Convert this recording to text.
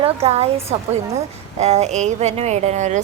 hello guys, അപ്പോൾ ഇന്ന് ഏവനും ഏടനും ഒരു